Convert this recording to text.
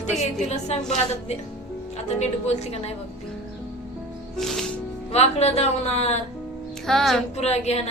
ते तिला सांग बघ आता, आता नीट बोलते का नाही बघ ती. वाकडं धावणार. हा. चिंपुरा घेणार.